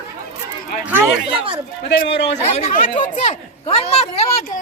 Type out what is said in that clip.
ખાવું છે અમારે. બધાને મારો આવશે. સાચું જ છે, ઘરમાં રહેવા.